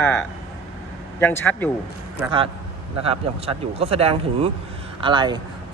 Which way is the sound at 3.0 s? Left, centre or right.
Centre.